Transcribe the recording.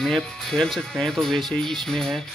Map खेल सकते हैं, तो वैसे ही इसमें है।